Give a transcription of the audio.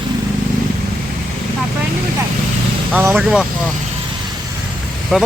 ആ നടക്ക് വാ. ആ.